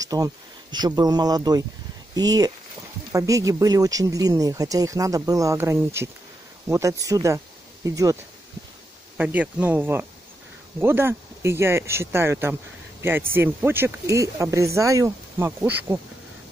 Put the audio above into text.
Что он еще был молодой. И побеги были очень длинные, хотя их надо было ограничить. Вот отсюда идет побег Нового года. И я считаю там 5-7 почек и обрезаю макушку.